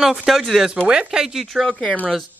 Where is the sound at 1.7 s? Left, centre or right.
Centre.